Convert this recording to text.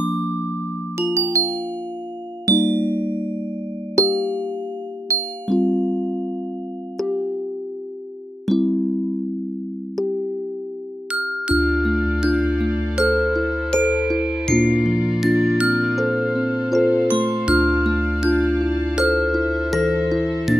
(no speech)